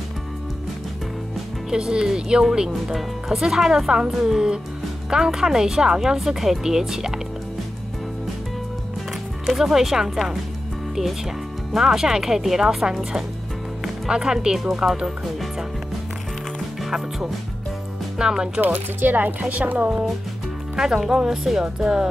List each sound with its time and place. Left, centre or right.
1.7 s speech: centre
2.7 s speech: centre
9.5 s speech: centre
11.7 s speech: centre
14.0 s speech: centre
18.1 s speech: centre
18.6 s speech: right
20.7 s speech: centre